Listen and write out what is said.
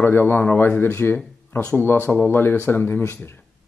Radiyallahu anh rəvayət edir ki, Rasulullah sallallahu aleyhi və səlləm demişdir.